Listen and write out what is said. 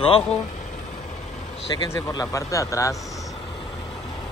Rojo. Chéquense por la parte de atrás.